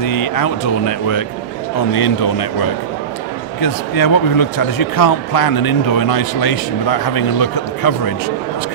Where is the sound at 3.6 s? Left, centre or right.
Left.